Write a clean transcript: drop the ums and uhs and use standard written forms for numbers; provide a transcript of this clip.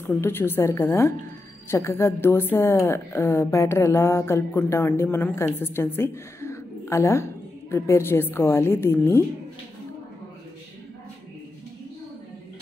చేసుకుంటూ చూసారు కదా, చక్కగా దోశ బ్యాటర్ ఎలా కలుపుకుంటామండి మనం, కన్సిస్టెన్సీ అలా ప్రిపేర్ చేసుకోవాలి దీన్ని.